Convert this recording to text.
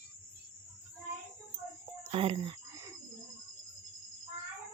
பாருங்க.